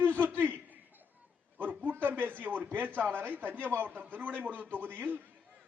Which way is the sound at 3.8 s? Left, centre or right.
Right.